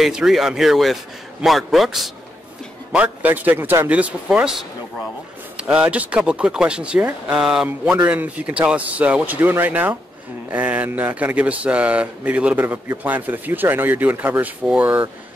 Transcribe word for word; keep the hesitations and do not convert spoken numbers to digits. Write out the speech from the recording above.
Three. I'm here with Mark Brooks. Mark, thanks for taking the time to do this for us. No problem. Uh, just a couple of quick questions here. Um, wondering if you can tell us uh, what you're doing right now mm-hmm. and uh, kind of give us uh, maybe a little bit of a, your plan for the future. I know you're doing covers for